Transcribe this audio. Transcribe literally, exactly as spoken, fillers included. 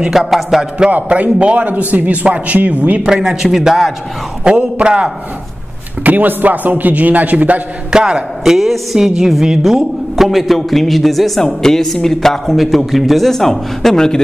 De incapacidade para ir embora do serviço ativo, ir para a inatividade, ou para cria uma situação que de inatividade, cara, esse indivíduo cometeu o crime de deserção, esse militar cometeu o crime de deserção. Lembrando que